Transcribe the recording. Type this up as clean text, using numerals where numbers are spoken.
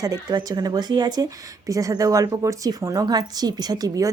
দেখতে পাচ্ছি ওখানে বসেই আছে, পিসার সাথেও গল্প করছি, ফোনও ঘাঁটছি, পিসা টিভিও।